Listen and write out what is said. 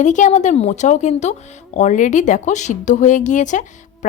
এদিকে আমাদের মোচাও কিন্তু অলরেডি দেখো সিদ্ধ হয়ে গিয়েছে।